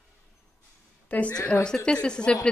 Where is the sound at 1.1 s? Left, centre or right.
Left.